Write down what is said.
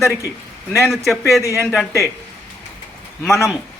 అందరికీ నేను చెప్పేది ఏంటంటే, మనము